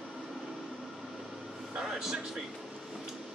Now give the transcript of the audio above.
All right, 6 feet.